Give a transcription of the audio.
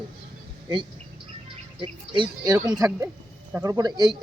এই এই এরকম থাকবে, থাকার পরে এই।